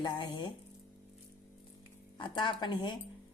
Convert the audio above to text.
आहे. आता आपण हे.